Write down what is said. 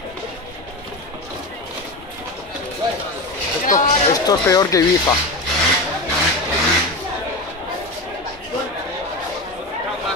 Esto es peor que Ibiza.